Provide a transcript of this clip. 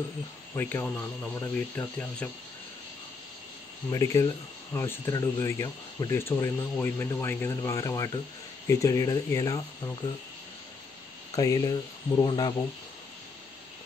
വയ്ക്കാവുന്നതാണ്. നമ്മുടെ വീട്ടിൽ അത്യാവശ്യം മെഡിക്കൽ ആവശ്യത്തിനായിട്ട് ഉപയോഗിക്കാം. മെഡിക്കൽ സ്റ്റോറിൽ നിന്ന് ഓയിൻമെൻറ്റ് വാങ്ങിക്കുന്നതിന് പകരമായിട്ട് ഈ ചെടിയുടെ ഇല നമുക്ക് കയ്യിൽ മുറിവുണ്ടാകുമ്പം.